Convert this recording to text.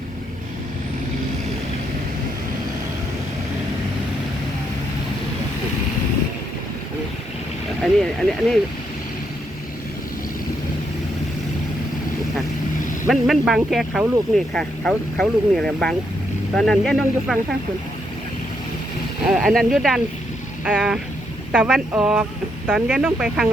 อันนี้ค่ะ มันบังแค่เขาลูกนี่ค่ะ เขาลูกนี่แหละบัง ตอนนั้นยายนงอยู่ฝั่งทางคุณ อันนั้นอยู่ด้าน ตะวันออก ตอนยายนงไปครั้ง